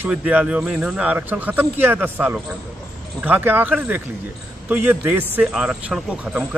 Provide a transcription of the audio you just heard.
विश्वविद्यालयों में इन्होंने आरक्षण खत्म किया है 10 सालों के अंदर, उठा के आंकड़े देख लीजिए। तो ये देश से आरक्षण को खत्म।